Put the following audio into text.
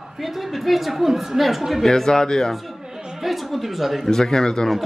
Pet je 20 sekund, ne, veš, koliko je Je zadaj, ja. 20 sekund je bil zadaj. Za Hamiltonom.